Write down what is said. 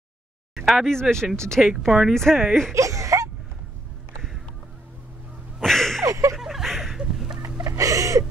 Abby's mission to take Barney's hay.